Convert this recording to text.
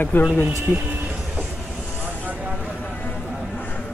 मैक्लोडगंज की।